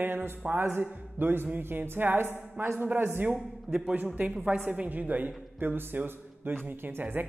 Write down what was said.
Menos, quase R$ 2.500, mas no Brasil, depois de um tempo, vai ser vendido aí pelos seus R$ 2.500. É